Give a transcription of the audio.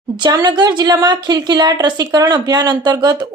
જામનગર જિલ્લામાં ખિલખિલાટ રસીકરણ અભિયાન અંતર્ગત.